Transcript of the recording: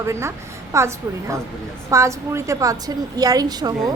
না, 5 ভরি না? 5 ভরি আছে। 5 ভরিতে পাচ্ছেন ইয়ারিং সহ।